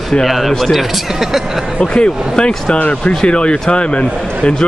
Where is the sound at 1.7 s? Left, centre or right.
Left.